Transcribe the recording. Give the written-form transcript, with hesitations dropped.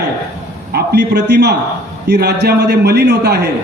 आपली प्रतिमा ही राज्यामध्ये मलिन होत आहे.